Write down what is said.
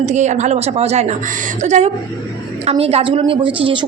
থেকে আর ভালোবাসা পাওয়া যায় না। তো যাই হোক, আমি এই গাছগুলো নিয়ে বসেছি যে।